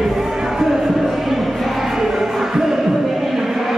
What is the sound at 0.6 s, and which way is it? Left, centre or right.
Music, centre.